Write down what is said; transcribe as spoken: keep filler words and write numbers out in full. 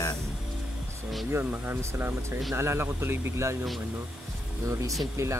So, yun, maraming salamat, Sir Ed. Naalala ko tuloy bigla yung ano, yung recently lang.